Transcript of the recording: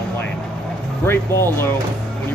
Lane. Great ball though. When you